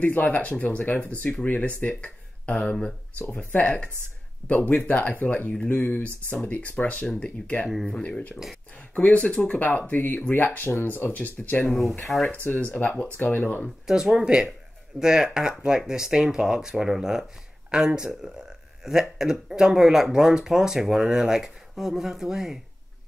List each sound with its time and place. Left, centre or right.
0.0 s speech: left
9.6 s speech: left
12.1 s speech: centre
12.6 s speech: left
13.8 s speech: centre